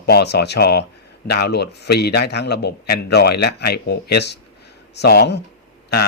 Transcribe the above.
ปสช ดาวน์โหลดฟรีได้ทั้งระบบ Android และ iOS 2.